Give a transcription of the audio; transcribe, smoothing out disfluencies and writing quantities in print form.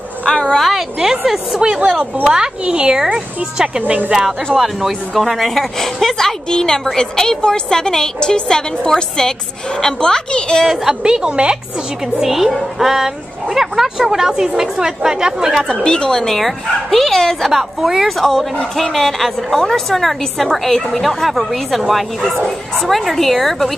All right, this is sweet little Blackie here. He's checking things out. There's a lot of noises going on right here. His ID number is A4782746, and Blackie is a beagle mix, as you can see. We're not sure what else he's mixed with, but definitely got some beagle in there. He is about 4 years old, and he came in as an owner surrender on December 8th, and we don't have a reason why he was surrendered here, but we